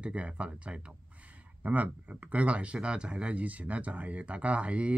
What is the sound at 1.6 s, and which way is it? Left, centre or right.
Speech, right.